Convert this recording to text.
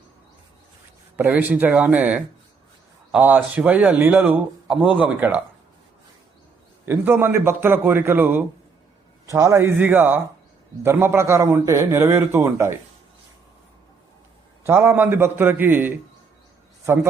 ప్రవేశించగానే ఆ శివయ్య లీలలు అమోఘం. ఇక్కడ ఎంతోమంది భక్తుల కోరికలు చాలా ఈజీగా ధర్మ ప్రకారం ఉంటే నెరవేరుతూ ఉంటాయి. చాలామంది భక్తులకి.